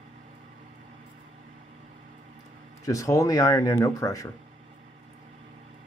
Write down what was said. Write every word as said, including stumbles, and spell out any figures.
Just holding the iron there, no pressure.